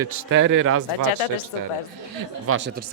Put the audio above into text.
Cztery, raz, dwa, trzy, Bachata też cztery. super. Właśnie, to.